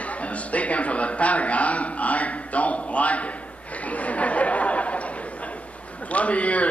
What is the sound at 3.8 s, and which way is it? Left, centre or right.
Chatter, left.